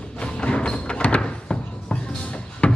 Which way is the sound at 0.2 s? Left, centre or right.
Left.